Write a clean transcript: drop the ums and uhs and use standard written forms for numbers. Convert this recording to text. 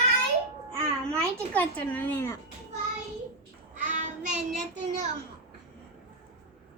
మా ఇంటికి వస్తున్నా నేను. వెన్నెత్తుంది అమ్మ.